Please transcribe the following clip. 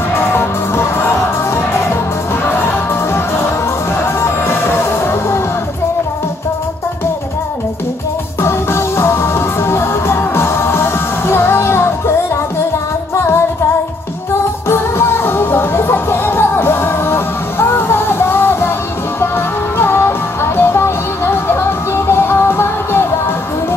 ジェラート食べながら休憩、次は何しようかな。イライラクラクラ回るかいのブランコで叫ぼう。終わらない時間があればいいなんて本気で思うけど。